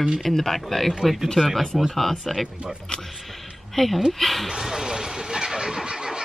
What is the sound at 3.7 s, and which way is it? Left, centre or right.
Speech, centre.